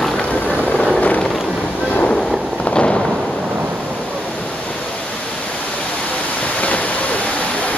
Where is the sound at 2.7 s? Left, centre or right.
Left.